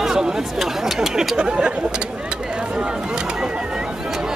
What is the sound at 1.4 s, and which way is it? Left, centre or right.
Speech, right.